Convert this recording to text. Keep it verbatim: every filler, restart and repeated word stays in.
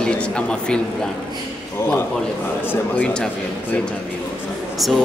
Ama film brand. Kwa pole bro. Kwa interview, kwa interview. So.